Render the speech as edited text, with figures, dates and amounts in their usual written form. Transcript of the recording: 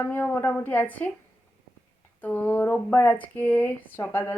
আমিও মোটামুটি আছি। তো রোববার আজকে সকালবেলা।